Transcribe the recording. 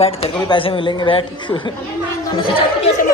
बैठ, तेरे को भी पैसे मिलेंगे, बैठ।